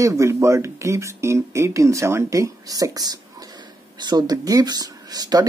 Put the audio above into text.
Wilbert Gibbs in 1876. So the Gibbs studied